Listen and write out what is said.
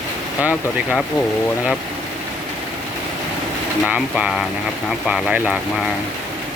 ครับสวัสดีครับ โอ้โหนะครับ น้ำป่านะครับ น้ำป่าไหลหลากมา